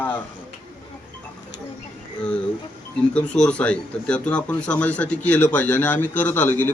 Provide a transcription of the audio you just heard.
Income source आहे, तर त्यातून आपण समाजासाठी केलं पाहिजे आणि आम्ही करत आलो गेली.